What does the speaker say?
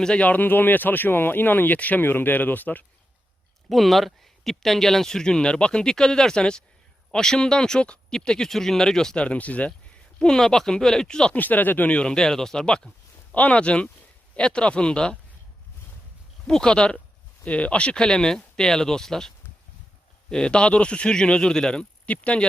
Yardımcı olmaya çalışıyorum ama inanın yetişemiyorum değerli dostlar. Bunlar dipten gelen sürgünler. Bakın dikkat ederseniz aşımdan çok dipteki sürgünleri gösterdim size. Bunlar bakın böyle 360 derece dönüyorum değerli dostlar. Bakın anacın etrafında bu kadar aşı kalemi değerli dostlar. Daha doğrusu sürgün, özür dilerim. Dipten